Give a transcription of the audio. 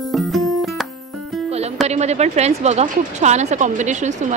कलमकारीमध्ये पण फ्रेंड्स बघा, खूप छान असं कॉम्बिनेशन तुम्हाला.